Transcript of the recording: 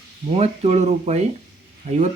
37 ರೂಪಾಯಿ 50.